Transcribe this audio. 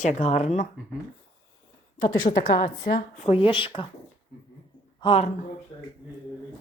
Як гарно. Та ти що, така ця фоєшка? Гарно.